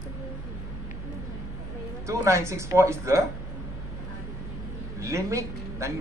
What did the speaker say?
2964 is the limit.